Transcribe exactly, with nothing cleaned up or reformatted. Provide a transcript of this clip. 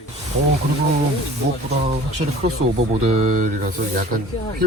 어, 그리고 무엇보다 확실히 크로스오버 모델이라서 약간 휠.